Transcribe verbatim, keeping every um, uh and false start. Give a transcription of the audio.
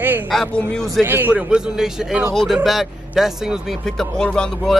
Apple Music. Just put in Wizzle Nation, Ain't No Holding Back. That single's being picked up all around the world.